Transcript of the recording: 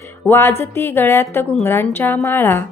वाजती गळ्यात घुंगरांच्या माळा.